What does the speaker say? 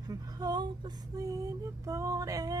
I'm hopelessly devoted.